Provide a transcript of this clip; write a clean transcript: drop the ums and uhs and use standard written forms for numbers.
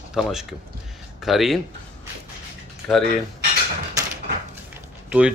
Tam aşkım. Karin. Karin.